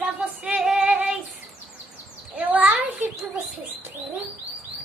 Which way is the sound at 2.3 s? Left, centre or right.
Right.